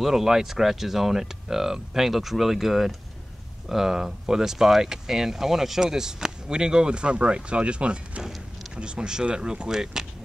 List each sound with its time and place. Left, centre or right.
0.0 s speech: centre